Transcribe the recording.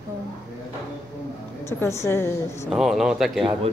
这个是然后再给它。